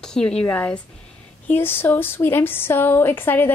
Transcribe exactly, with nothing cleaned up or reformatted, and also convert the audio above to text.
Cute, you guys. He is so sweet. I'm so excited that